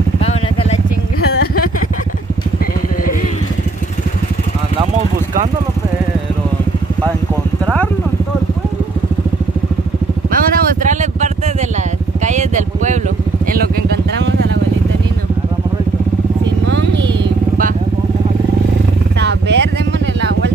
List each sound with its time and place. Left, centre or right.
0.2 s vehicle: left
1.4 s a sound: left
10.3 s a sound: right
12.3 s vehicle: right
16.7 s vehicle: right
19.1 s vehicle: right